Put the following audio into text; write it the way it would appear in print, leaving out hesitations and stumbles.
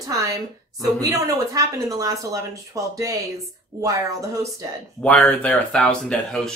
Time, so we don't know what's happened in the last 11 to 12 days. Why are all the hosts dead? Why are there 1,000 dead hosts?